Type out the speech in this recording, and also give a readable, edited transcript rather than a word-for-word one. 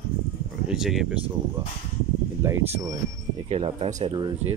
इस जगह पे शो होगा, लाइट शो है, ये कहलाता है सेलुलर जेल।